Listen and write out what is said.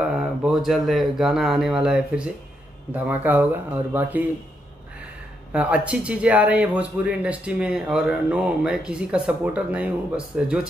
बहुत जल्द गाना आने वाला है, फिर से धमाका होगा। और बाकी अच्छी चीज़ें आ रही हैं भोजपुरी इंडस्ट्री में। और नो, मैं किसी का सपोर्टर नहीं हूँ, बस जो।